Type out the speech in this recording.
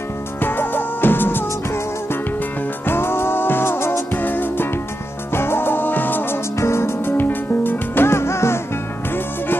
Amen. Amen. Amen. Please forgive.